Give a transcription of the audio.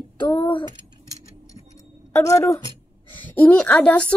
Tuh. Aduh, aduh. Ini ada.